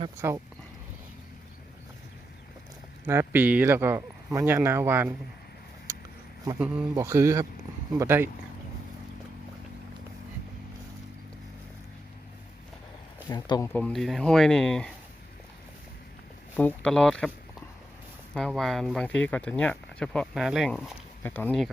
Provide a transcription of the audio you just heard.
ครับ ข้าวนาปี๋แล้วก็มาเยียะนาหว่าน มันบ่คือครับ มันบ่ได้ อย่างตรงผมตี้ในห้วยนี่ ปลูกตลอดครับ นาหว่านบางทีก็จะเยียะเฉพาะนาแล้ง แต่ต๋อนนี้ก